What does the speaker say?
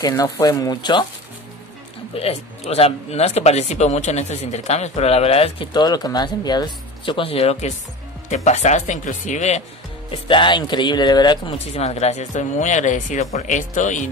Que no fue mucho. O sea, no es que participe mucho en estos intercambios, pero la verdad es que todo lo que me has enviado, yo considero que te pasaste inclusive. Está increíble, de verdad que muchísimas gracias. Estoy muy agradecido por esto y